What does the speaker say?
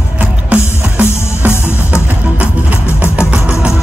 (no speech)